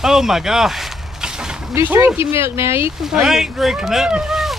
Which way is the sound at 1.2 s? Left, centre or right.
Right.